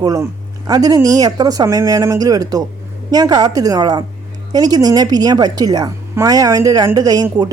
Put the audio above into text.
അതിന് നീ എത്ര സമയം വേണമെങ്കിലും എടുത്തോ, ഞാൻ കാത്തിരുന്നോളാം. എനിക്ക് നിന്നെ പിരിയാൻ പറ്റില്ല. മായ അവന്റെ രണ്ട് കൈയും കൂട്ടി.